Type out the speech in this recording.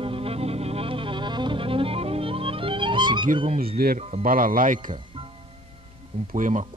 A seguir vamos ler Balalaica, um poema